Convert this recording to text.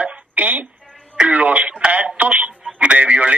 Y los actos de violencia.